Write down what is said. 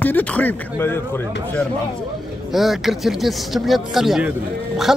مدينة خريبكة. مدينة خريبكة شارع معمر. قلت لي 600 قرية.